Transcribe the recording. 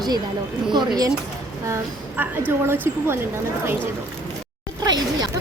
ചെയ്താലോ? Korean Jolo chip പോലെ ഉണ്ട്. നമുക്ക് ട്രൈ ചെയ്തോ, ട്രൈ ചെയ്യാം.